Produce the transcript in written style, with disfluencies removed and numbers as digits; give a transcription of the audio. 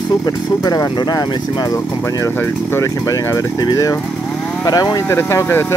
Súper, súper abandonada, mis estimados compañeros agricultores, quien vayan a ver este video. Para un interesado que desea.